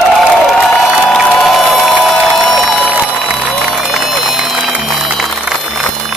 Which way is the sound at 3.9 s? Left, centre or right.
Centre.